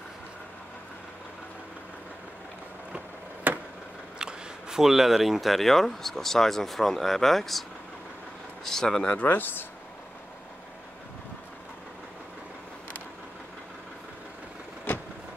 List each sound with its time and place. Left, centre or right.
3.5 s chop: right
4.2 s speech: centre
8.6 s speech: centre
9.2 s speech: left